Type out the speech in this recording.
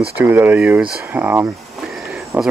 Two that I use. Those are